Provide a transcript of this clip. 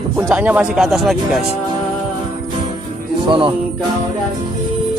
Puncaknya masih ke atas lagi guys. Sono.